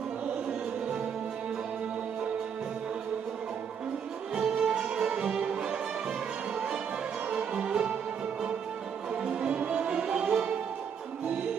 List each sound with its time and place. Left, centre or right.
4.4 s music: centre
7.2 s music: right
9.1 s music: centre